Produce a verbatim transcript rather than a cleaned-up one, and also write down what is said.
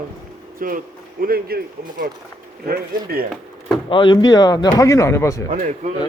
저 운행 기능 뭔가 연비. 아, 연비야. 내가 확인을 안 해봤어요. 아니, 그거.